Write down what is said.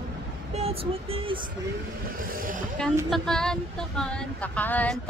That's what they say. Kanta, kanta, kanta, kanta.